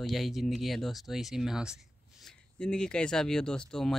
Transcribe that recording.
यही ज़िंदगी है दोस्तों, इसी में हंस। ज़िंदगी कैसा भी हो दोस्तों।